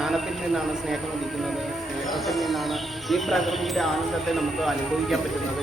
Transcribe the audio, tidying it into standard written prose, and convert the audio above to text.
ജ്ഞാനത്തിൽ നിന്നാണ് സ്നേഹം ഉദിക്കുന്നത്. സ്നേഹത്തിൽ നിന്നാണ് ഈ പ്രകൃതിയുടെ ആനന്ദത്തെ നമുക്ക് അനുഭവിക്കാൻ പറ്റുന്നത്.